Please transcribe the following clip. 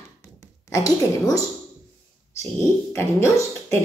Aquí tenemos, sí, cariños,